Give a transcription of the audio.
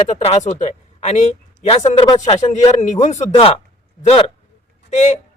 याचा त्रास होतोय आणि या संदर्भात शासन GR निघून सुद्धा जर ते